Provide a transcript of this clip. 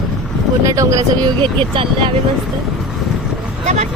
पूर्ण डोंगराचा व्ह्यू घेत घेत चाललोय आम्ही मस्त.